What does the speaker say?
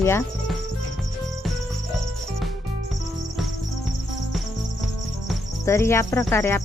तर या प्रकारे.